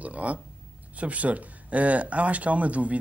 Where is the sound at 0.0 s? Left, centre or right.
Right.